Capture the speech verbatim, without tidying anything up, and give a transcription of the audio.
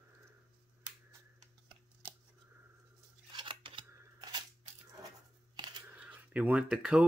We want the code.